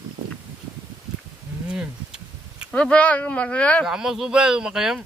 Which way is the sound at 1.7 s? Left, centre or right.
Centre.